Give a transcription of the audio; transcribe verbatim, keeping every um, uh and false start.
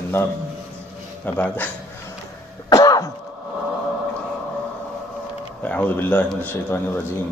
النار. بعد، أعوذ بالله من الشيطان الرجيم.